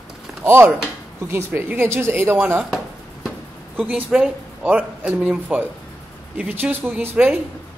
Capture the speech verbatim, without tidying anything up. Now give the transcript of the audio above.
Or cooking spray. You can choose either one, huh? Cooking spray or aluminium foil. If you choose cooking spray,